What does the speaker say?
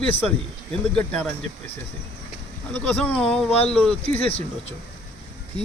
అనిపిస్తుంది ఎందుకు కట్టినారని చెప్పేసి. అందుకోసం వాళ్ళు తీసేసి ఉండొచ్చు.